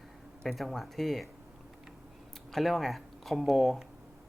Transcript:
เป็นจังหวะที่ เขาเรียกว่าไง combo.